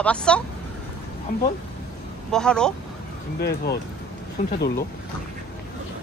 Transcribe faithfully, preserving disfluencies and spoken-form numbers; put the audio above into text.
가봤어? 한 번? 뭐 하러? 군대에서 순차돌로?